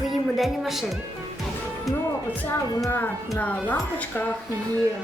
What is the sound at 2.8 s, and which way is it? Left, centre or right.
Speech, left.